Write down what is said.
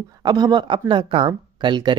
अब हम अपना काम कल करें।